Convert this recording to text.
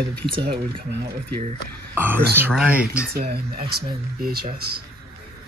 The Pizza Hut would come out with your Oh, that's right. Pizza and X-Men VHS.